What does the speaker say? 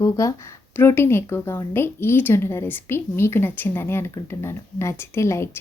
Protein ఎక్కువగా ఉండే ఈ జొన్నల రెసిపీ మీకు నచ్చిందని అనుకుంటున్నాను. నచ్చితే లైక్.